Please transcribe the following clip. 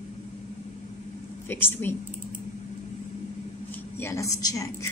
Fixed wing. Yeah, let's check.